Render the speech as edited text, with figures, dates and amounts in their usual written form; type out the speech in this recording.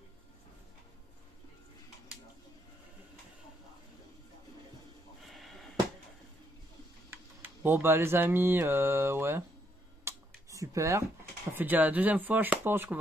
Bon bah les amis, ouais. Super. Ça fait déjà la deuxième fois, je pense qu'on va